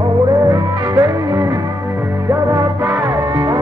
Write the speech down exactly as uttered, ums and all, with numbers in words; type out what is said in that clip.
Singing, you're not.